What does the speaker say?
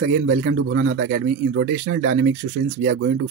Again, welcome to Bholanath Academy. In rotational dynamics students, we are going to